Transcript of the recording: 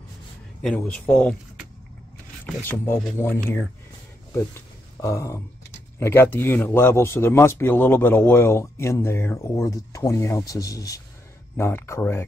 And it was full. Got some Mobil 1 here, but I got the unit level, so there must be a little bit of oil in there, or the 20 ounces is not correct.